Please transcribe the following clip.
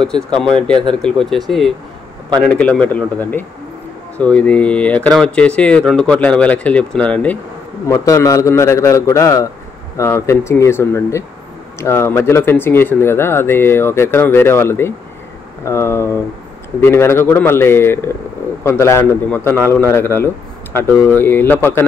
వచ్చేసి ఖమ్మం ఎన్టీఆర్ సర్కిల్కి వచ్చేసి 12 కిలోమీటర్లు ఉంటుందండి. సో ఇది ఎకరం వచ్చేసి 2,80,00,000 చెప్తున్నారండి. మొత్తం 4.5 ఎకరాలకు కూడా ఫెన్సింగ్ వేసి ఉందండి. మధ్యలో ఫెన్సింగ్ వేసి ఉంది కదా, అది ఒక ఎకరం వేరే వాళ్ళది. దీని వెనక కూడా మళ్ళీ కొంత ల్యాండ్ ఉంది. మొత్తం 4.5 ఎకరాలు. అటు ఇళ్ళ పక్కన.